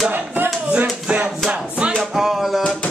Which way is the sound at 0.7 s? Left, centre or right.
Right.